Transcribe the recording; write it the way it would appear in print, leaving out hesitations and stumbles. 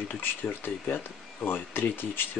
Между четвертой и пятой, ой, третьей и четвертой.